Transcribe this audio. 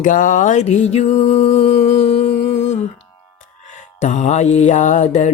ಗಾರಿಯು ತಾಯಿಯಾದ.